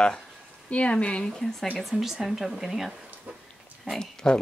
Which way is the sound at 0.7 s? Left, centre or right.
Left.